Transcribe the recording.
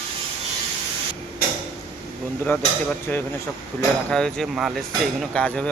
বন্ধুরা দেখতে পাচ্ছ এখানে সব খুলে রাখা হয়েছে, মাল এসছে, এগুলো কাজ হবে।